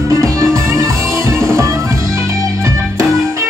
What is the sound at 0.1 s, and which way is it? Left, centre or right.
Music, right.